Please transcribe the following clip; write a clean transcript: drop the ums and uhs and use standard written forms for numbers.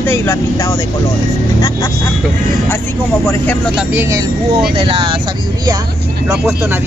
Y lo ha pintado de colores. Así como por ejemplo también el búho de la sabiduría lo ha puesto.